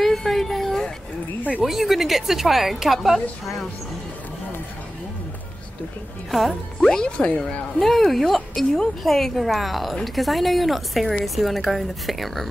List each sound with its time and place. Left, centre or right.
0.0 s a sound: centre
1.6 s a woman's voice: centre
6.3 s a woman's voice: centre
7.1 s speech: left
7.8 s a woman's voice: centre